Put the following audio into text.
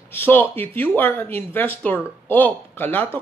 So, if you are an investor of Kalato